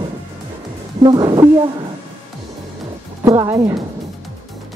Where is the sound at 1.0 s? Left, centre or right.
Centre.